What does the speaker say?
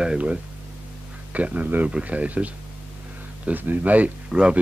With, getting it lubricated. There's me mate Robbie.